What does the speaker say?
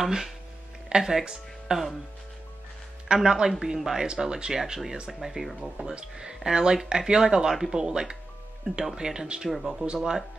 FX, I'm not like being biased, but like she actually is like my favorite vocalist, and I feel like a lot of people like don't pay attention to her vocals a lot.